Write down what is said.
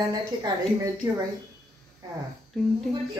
નથી કાઢી મેથ્યું ભાઈ. હા. ટિંગ ટિંગ.